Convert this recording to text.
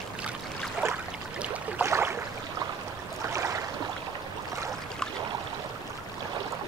(no speech)